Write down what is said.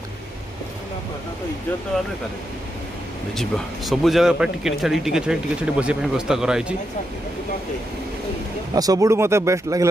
ଯିବା। ସବୁ ଜାଗା ପ୍ରାୟ ଟିକେ ଛାଡ଼ି ଟିକେ ଛାଡ଼ି ଟିକେ ଛାଡ଼ି ବସିବା ପାଇଁ ବ୍ୟବସ୍ଥା କରାହେଇଛି। ଆଉ ସବୁଠୁ ମୋତେ ବେଷ୍ଟ ଲାଗିଲା।